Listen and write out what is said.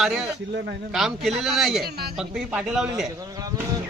काम केलेलं नाहीये, फक्त ही पाटी लावलेली आहे.